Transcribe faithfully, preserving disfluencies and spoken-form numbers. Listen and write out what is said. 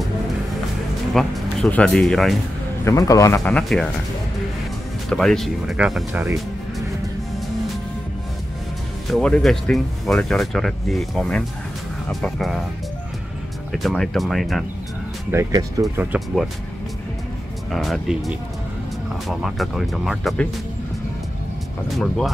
Apa, susah diraih. Cuman kalau anak-anak ya tetap aja sih mereka akan cari. So what do you guys think? Boleh coret-coret di komen apakah item-item mainan diecast tuh cocok buat uh, di Alfamart atau Indomaret. Tapi karena menurut gua.